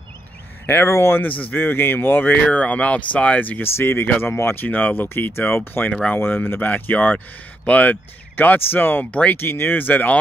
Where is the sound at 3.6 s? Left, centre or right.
Left.